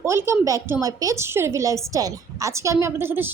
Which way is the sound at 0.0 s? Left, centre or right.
Centre.